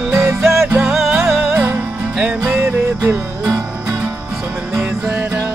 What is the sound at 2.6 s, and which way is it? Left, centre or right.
Music, right.